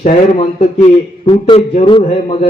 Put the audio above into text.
शाहीर म्हणतो की टूटे जरूर है मगर.